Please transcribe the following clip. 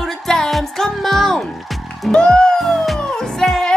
The times, come on. Woo, say.